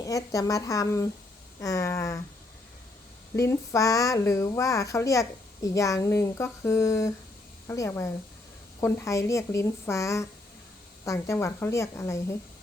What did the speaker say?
แอดจะมาทำ ลิ้นฟ้าหรือว่าเขาเรียกอีกอย่างหนึ่งก็คือเขาเรียกว่า คนไทยเรียกลิ้นฟ้า ต่างจังหวัดเขาเรียกอะไรเฮ้ย